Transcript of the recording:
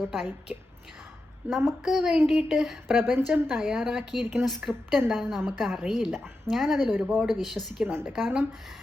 അയക്കും. നമുക്ക് വേണ്ടിയിട്ട് പ്രപഞ്ചം തയ്യാറാക്കിയിരിക്കുന്ന സ്ക്രിപ്റ്റ് എന്താണെന്ന് നമുക്കറിയില്ല. ഞാനതിൽ ഒരുപാട് വിശ്വസിക്കുന്നുണ്ട്. കാരണം